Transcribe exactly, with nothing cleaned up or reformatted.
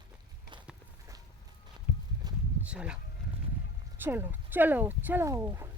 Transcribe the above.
चलो चलो चलो चलो.